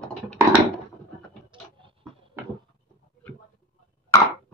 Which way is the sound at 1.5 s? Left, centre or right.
Centre.